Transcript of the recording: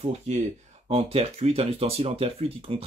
Four qui est en terre cuite, un ustensile en terre cuite, il